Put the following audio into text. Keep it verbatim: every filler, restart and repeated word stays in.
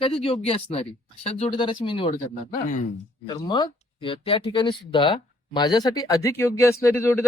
अधिक योग्य असणारी अशाच जोडीदाराची मी निवड करणार ना. हम्म. तर मग त्या ठिकाणी सुद्धा माझ्यासाठी अधिक योग्य असणारी जोडीदार.